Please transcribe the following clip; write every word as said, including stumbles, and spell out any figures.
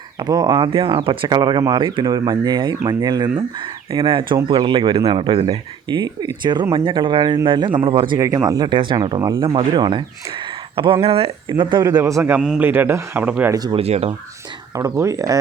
അപ്പോൾ ആദ്യം ആ പച്ച കളറൊക്കെ മാറി പിന്നെ ഒരു മഞ്ഞയായി, മഞ്ഞയിൽ നിന്നും ഇങ്ങനെ ചുവപ്പ് കളറിലേക്ക് വരുന്നതാണ് കേട്ടോ. ഇതിന്റെ ഈ ചെറു മഞ്ഞ കളറായിരുന്നാലും നമ്മൾ പറിച്ച് കഴിക്കാൻ നല്ല ടേസ്റ്റാണ് കേട്ടോ, നല്ല മധുരമാണ്. അപ്പോൾ അങ്ങനെ ഇന്നത്തെ ഒരു ദിവസം കംപ്ലീറ്റ് ആയിട്ട് അവിടെ പോയി അടിച്ച് പൊളിച്ച് കേട്ടോ. അവിടെ പോയി.